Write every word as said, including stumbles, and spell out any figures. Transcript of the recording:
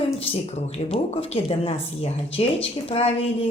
Всі круглі буковки, де в нас є гачечки праві і ліві.